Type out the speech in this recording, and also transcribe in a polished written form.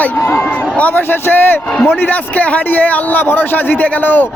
অবশেষে মনিরাজকে হারিয়ে আল্লাহ ভরসা জিতে গেল।